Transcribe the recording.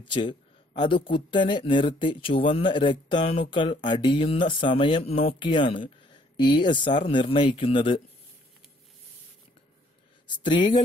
അത് കുത്തനെ നിർത്തി ചുവന്ന രക്താണുക്കൾ അടിയുന്ന സമയം നോക്കിയാണ് ESR നിർണയിക്കുന്നത്. സ്ത്രീകൾ.